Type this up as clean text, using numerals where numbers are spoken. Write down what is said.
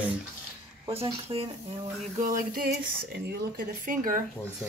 Wasn't clean, and when you go like this and you look at the finger,